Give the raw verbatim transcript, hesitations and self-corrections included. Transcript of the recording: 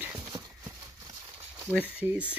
With these.